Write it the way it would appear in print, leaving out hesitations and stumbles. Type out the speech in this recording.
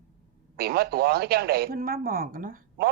สิมาตั๋วคือจั่งใด เพิ่นมาบอกเนาะ บ่